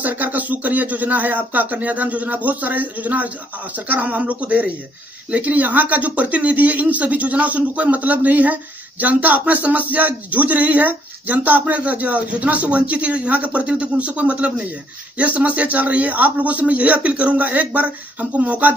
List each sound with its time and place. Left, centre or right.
0.0 s speech: right